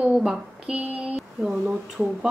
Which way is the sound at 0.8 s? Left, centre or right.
Right.